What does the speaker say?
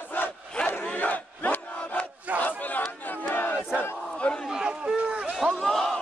حرية للأبد، غصب عنك يا أسد.